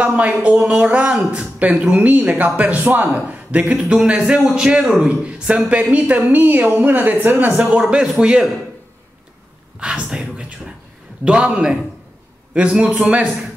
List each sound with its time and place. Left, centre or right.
0.0 s a woman's voice: right
7.5 s a man's voice: centre
9.8 s a sound: centre
11.2 s a man's voice: centre